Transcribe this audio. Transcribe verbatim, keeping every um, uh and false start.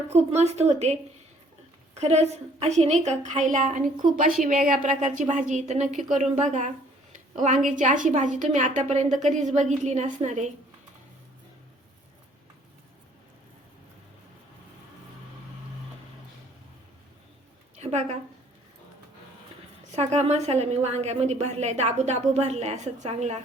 खूप मस्त होते खरंच, अशी नाही का खायला, आणि खूप अशी वेगळ्या प्रकारची भाजी, तर नक्की करून बघा. वांग्याची अशी भाजी तुम्ही आतापर्यंत कधीच बघितली नसणार आहे. हे बघा, सगळा मसाला मी वांग्यामध्ये भरलाय, दाबू दाबू भरलाय असं चांगला.